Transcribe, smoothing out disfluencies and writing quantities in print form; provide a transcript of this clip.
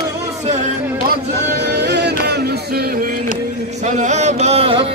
Sen bacın ölsün sana bak.